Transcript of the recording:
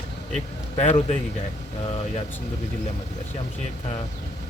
एक तयार होतं आहे की काय या सिंधुदुर्ग जिल्ह्यामध्ये, अशी आमची एक.